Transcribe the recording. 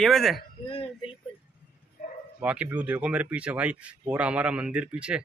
ये वैसे बिल्कुल। बाकी व्यू देखो मेरे पीछे भाई, वो रहा हमारा मंदिर पीछे।